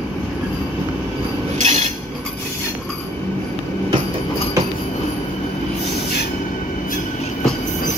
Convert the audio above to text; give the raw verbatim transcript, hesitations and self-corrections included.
(no speech)